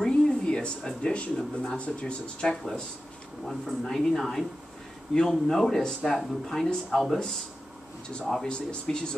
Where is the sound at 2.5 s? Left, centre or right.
Centre.